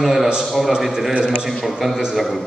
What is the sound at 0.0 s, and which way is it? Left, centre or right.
A man's voice, centre.